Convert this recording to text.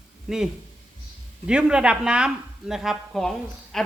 นี่ ยืมระดับน้ำนะครับของ